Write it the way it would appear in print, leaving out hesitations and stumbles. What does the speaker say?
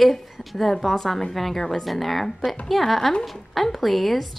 If the balsamic vinegar was in there. But yeah, I'm pleased.